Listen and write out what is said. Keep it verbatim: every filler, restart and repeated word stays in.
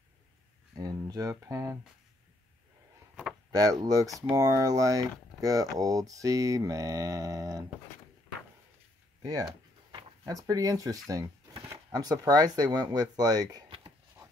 In Japan. That looks more like a old seaman. But yeah, that's pretty interesting. I'm surprised they went with like